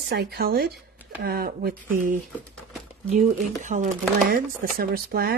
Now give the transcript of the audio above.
I colored with the new InColor blends, the Summer Splash.